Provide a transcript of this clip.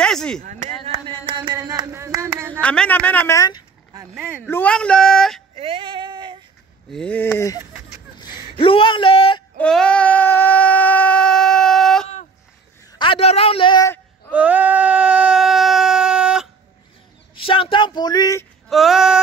Jésus. Amen, amen, amen, amen, amen. Amen, amen, amen. Amen. Louons-le. Eh. Louons-le. Oh. Adorons-le. Oh. Chantons pour lui. Oh.